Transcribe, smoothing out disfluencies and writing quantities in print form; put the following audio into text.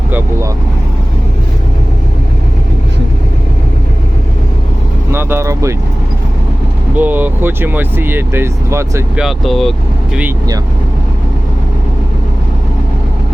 Була. Надо робити. Бо хочемо сіяти десь 25 квітня.